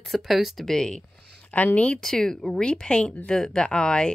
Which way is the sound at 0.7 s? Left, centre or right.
Centre.